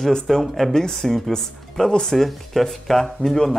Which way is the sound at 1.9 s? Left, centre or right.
Left.